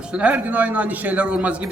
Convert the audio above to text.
Her gün aynı aynı şeyler olmaz gibi.